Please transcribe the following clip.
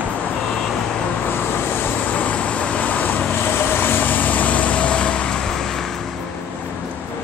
(no speech)